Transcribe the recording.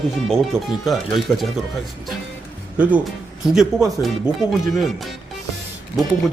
지금 먹을 게 없으니까 여기까지 하도록 하겠습니다. 그래도 두 개 뽑았어요. 근데 못 뽑은 지는.